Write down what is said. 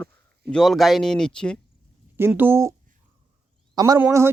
জল গায়ে নিয়ে নিচ্ছে। কিন্তু আমার মনে হয়।